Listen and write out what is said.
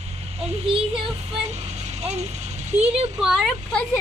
And he's a fun, and Peter bought a present.